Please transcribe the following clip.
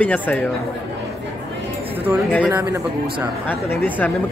Niya sa'yo? Sa totoo lang, hindi pa namin napag-uusapan. Ah, talagang hindi sabi.